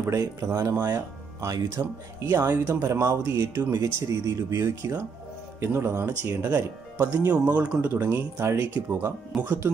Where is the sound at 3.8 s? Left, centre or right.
Right.